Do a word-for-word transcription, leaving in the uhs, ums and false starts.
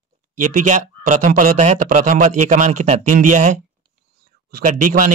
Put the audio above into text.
A P क्या प्रथम पद होता है, तो प्रथम पद ए का मान कितना तीन दिया है, उसका डी का मान।